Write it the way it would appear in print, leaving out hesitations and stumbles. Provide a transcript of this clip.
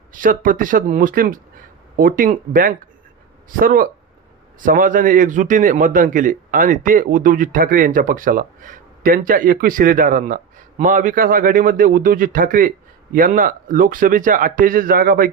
100% मुस्लिम voting bank सर्व समाजाने एकजुटीने मतदान केले आणि ते उद्धवजी ठाकरे यांच्या पक्षाला, त्यांच्या 21 शिलेदारांना. महाविकास आघाडीमध्ये उद्धवजी ठाकरे यांना लोकसभेच्या 48 जागापैकी.